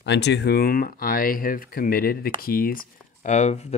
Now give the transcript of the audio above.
Unto whom I have committed the keys of the